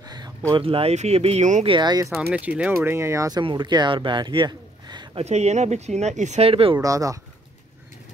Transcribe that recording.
और लाइफ ही अभी यूँ गया, ये सामने चीलें उड़ रही हैं, यहाँ से मुड़ के आया और बैठ गया। अच्छा ये ना अभी चीना इस साइड पे उड़ा था।